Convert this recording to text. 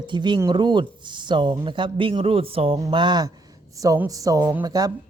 ที่วิ่งรูด2นะครับ วิ่งรูด2มา2 2นะครับ